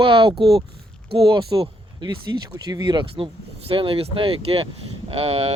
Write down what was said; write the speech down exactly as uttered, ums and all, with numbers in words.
Палку, косу, лисичку чи віракс. Ну, все навісне, яке е,